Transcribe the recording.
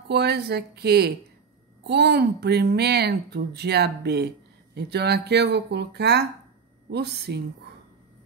Coisa que comprimento de AB. Então, aqui eu vou colocar o 5.